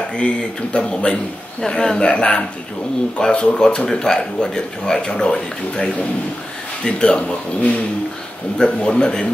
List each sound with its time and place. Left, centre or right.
0.7 s speech: left
2.0 s speech: left